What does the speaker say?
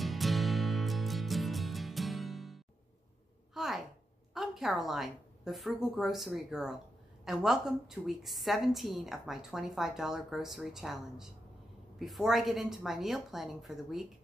Hi, I'm Caroline, the Frugal Grocery Girl, and welcome to week 17 of my $25 grocery challenge. Before I get into my meal planning for the week,